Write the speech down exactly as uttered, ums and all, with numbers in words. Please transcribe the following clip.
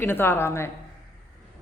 താറാമേ.